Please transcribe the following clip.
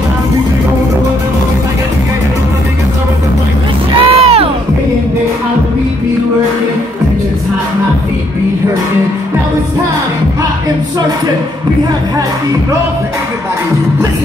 Michelle! Day and day out we be working, tension's hot, my feet be hurting. Now it's time, I am certain we have had enough. Everybody, listen.